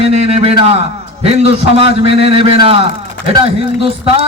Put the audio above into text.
মেনে নেবে না, হিন্দু সমাজ মেনে নেবে না। এটা হিন্দুস্তান।